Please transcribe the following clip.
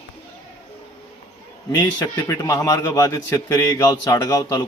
मी शक्तीपीठ महामार्ग बाधित शेतकरी, गाव चाडगाव, तालुका.